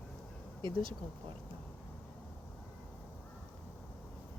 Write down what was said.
І дуже комфортно.